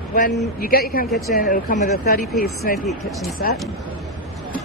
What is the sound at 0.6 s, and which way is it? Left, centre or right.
A woman's voice, left.